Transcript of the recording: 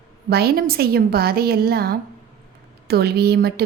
பயணம் செய்யும் பாதையெல்லாம் தோல்வியை மட்டும்.